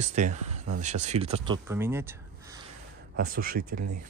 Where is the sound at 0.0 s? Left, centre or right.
Right.